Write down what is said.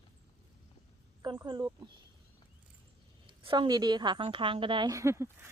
ก้นค่อยลุก ซ่องดีๆค่ะ ข้างๆก็ได้